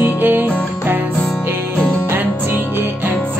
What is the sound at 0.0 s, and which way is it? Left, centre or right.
Music, right.